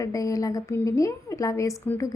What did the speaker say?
అయ్యేలాగా పిండిని ఇలా వేసుకుంటూ.